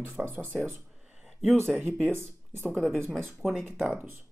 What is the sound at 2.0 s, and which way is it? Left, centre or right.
Speech, right.